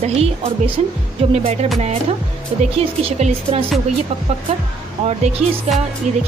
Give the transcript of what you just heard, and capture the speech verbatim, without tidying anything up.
दही और बेसन जो हमने बैटर बनाया था, तो देखिए इसकी शक्ल इस तरह से हो गई है पक पक कर। और देखिए इसका ये देखिए।